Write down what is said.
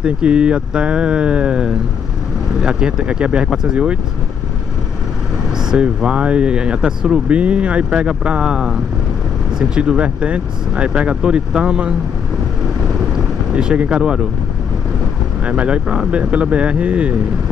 Tem que ir até... Aqui é BR-408. Você vai até Surubim, aí pega pra sentido Vertentes, aí pega Toritama e chega em Caruaru. É melhor ir pela BR.